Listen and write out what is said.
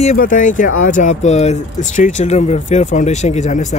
ये बताएं कि आज आप street children welfare foundation की जानिब से।